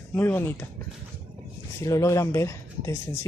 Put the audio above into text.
Muy bonita. Si lo logran ver desde encima.